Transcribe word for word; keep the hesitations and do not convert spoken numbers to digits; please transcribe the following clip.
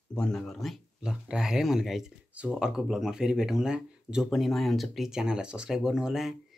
बन्द गरौँ है। ल राखेँ है मैले गाइज। सो अर्को भ्लगमा फेरि भेटौँला। जो पनि नयाँ हुन्छ, प्लिज च्यानललाई सब्सक्राइब गर्नु होला।